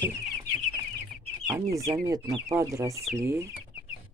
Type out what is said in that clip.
Они заметно подросли.